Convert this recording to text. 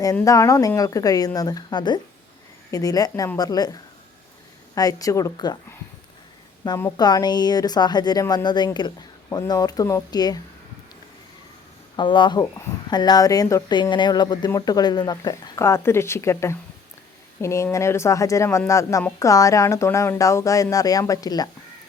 എന്താണോ നിങ്ങൾക്ക് കഴിയുന്നത് അത് ഇതിലെ നമ്പറിൽ അയച്ചു കൊടുക്കുക. നമുക്കാണ് ഈ ഒരു സാഹചര്യം വന്നതെങ്കിൽ ഒന്ന് ഓർത്തു നോക്കിയേ. അള്ളാഹു എല്ലാവരെയും തൊട്ട് ഇങ്ങനെയുള്ള ബുദ്ധിമുട്ടുകളിൽ നിന്നൊക്കെ കാത്തു രക്ഷിക്കട്ടെ. ഇനി ഇങ്ങനെ ഒരു സാഹചര്യം വന്നാൽ നമുക്ക് ആരാണ് തുണ ഉണ്ടാവുക എന്നറിയാൻ പറ്റില്ല.